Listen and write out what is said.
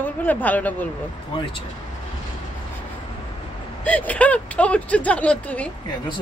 বলবো না ভালোটা বলবো? তোমার ইচ্ছা। খারাপটা অবশ্য জানো তুমি। Yeah, this.